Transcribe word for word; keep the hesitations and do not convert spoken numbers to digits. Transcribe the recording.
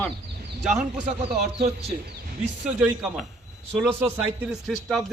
জাহান কুশা কথা অর্থ হচ্ছে বিশ্বজয়ী কামান। ষোলোশো সাঁইত্রিশ খ্রিস্টাব্দে।